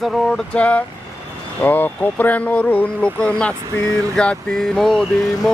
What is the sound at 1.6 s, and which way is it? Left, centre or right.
Speech, left.